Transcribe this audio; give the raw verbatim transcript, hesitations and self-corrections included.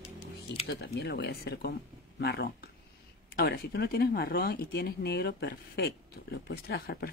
Ojito también lo voy a hacer con marrón. Ahora, si tú no tienes marrón y tienes negro, perfecto. Lo puedes trabajar perfecto.